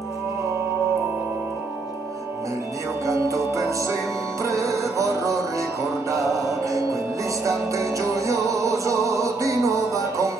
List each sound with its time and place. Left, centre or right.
3.1 s music: right